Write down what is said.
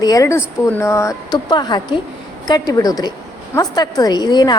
2 spoon ತುಪ್ಪ ಹಾಕಿ ಕಟ್ಟಿಬಿಡೋದ್ರಿ. ಮಸ್ತ್ ಆಗ್ತದೆ ರೀ. ಇದೇನು.